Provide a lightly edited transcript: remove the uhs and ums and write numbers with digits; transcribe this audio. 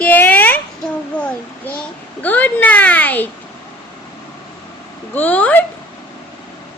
Good night. Good.